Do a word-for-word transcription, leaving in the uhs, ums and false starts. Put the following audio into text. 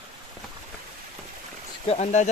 इसका अंदाजा।